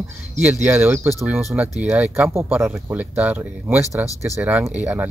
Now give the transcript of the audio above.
Y el día de hoy pues tuvimos una actividad de campo para recolectar muestras que serán analizadas.